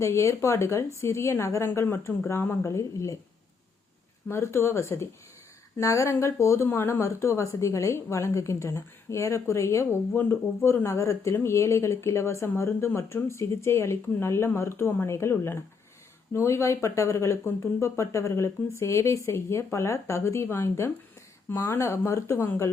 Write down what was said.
இந்த ஏற்பாடுகள் சிறிய நகரங்கள் மற்றும் கிராமங்களில் இல்லை. மருத்துவ வசதி. நகரங்கள் போதுமான மருத்துவ வசதிகளை வழங்குகின்றன. ஏறக்குறைய ஒவ்வொரு நகரத்திலும் ஏழைகளுக்கு இலவச மருந்து மற்றும் சிகிச்சை அளிக்கும் நல்ல மருத்துவமனைகள் உள்ளன. நோய்வாய்ப்பட்டவர்களுக்கும் துன்பப்பட்டவர்களுக்கும் சேவை செய்ய பல தகுதி வாய்ந்த மருத்துவங்கள்.